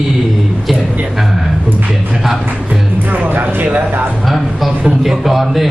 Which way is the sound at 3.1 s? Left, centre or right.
Right.